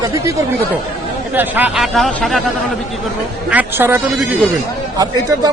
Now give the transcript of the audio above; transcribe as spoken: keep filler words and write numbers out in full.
বিক্রি করবেন কত? এটা আট হাজার, সাড়ে আট হাজার হলে বিক্রি করবো। আট সাড়ে আট হলে বিক্রি করবেন। আর এটার দাম?